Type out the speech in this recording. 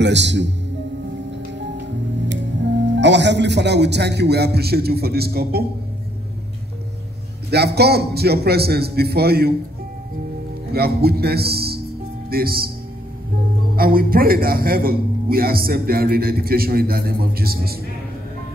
Bless you. Our Heavenly Father, we thank you, we appreciate you for this couple. They have come to your presence before you. We have witnessed this. And we pray that heaven will accept their rededication in the name of Jesus.